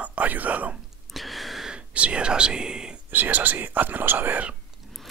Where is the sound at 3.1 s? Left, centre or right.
Right.